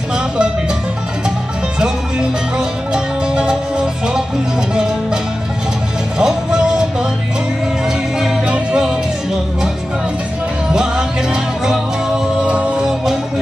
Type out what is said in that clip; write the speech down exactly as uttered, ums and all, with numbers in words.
My buggy. So we'll roll, so we'll roll. Oh, roll, buddy, don't roll slow. Why can I roll when